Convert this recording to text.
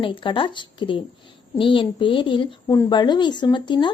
கடாட்சிக்கிறேன். நீ என் பேரில் உன் பளுவை சுமத்தினால்.